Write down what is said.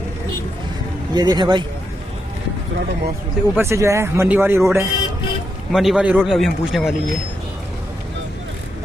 ये देखें भाई, तो ऊपर से जो है मंडी वाली रोड है, मंडी वाली रोड में अभी हम पूछने वाले ये।